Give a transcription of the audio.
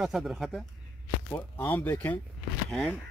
सा दरख्त है और आम देखें, हैंड।